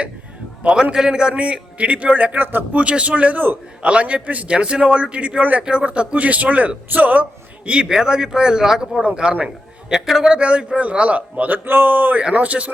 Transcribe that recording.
పవన్ కళ్యాణ్ గారిని టీడీపీ వాళ్ళు ఎక్కడ తక్కువ చేసి చూడలేదు, అలా అని చెప్పేసి జనసేన వాళ్ళు టీడీపీ వాళ్ళని ఎక్కడ కూడా తక్కువ చేసి చూడలేదు. సో ఈ భేదాభిప్రాయాలు రాకపోవడం కారణంగా ఎక్కడ కూడా భేదాభిప్రాయాలు రాలా. మొదట్లో అనౌన్స్ చేసుకున్న.